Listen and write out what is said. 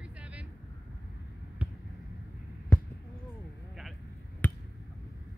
3-7. Oh, got it.